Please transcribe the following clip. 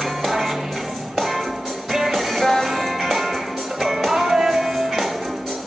I keep thinking back.